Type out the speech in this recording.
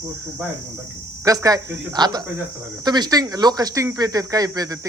वस्तू बाहेर घेऊन टाकेल. कस काय? आता त्याचे 2 रुपये जास्त लागेल. तुम्ही स्टिंग, लोक स्टिंग पेतेत, काही पेतेत ते.